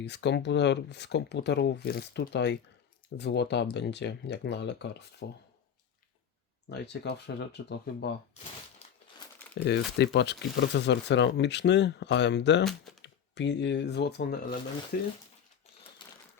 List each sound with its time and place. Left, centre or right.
0.0 s speech: left
6.7 s speech: left
9.6 s speech: left
16.0 s typewriter: centre